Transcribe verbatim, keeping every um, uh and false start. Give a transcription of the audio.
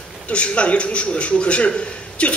都是滥竽充数的书，可是就。